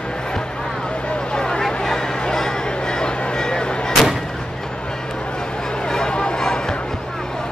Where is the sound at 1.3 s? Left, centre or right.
Centre.